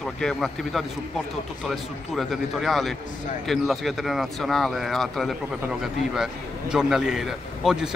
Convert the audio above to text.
Che è un'attività di supporto a tutte le strutture territoriali che la segreteria nazionale ha tra le proprie prerogative giornaliere. Oggi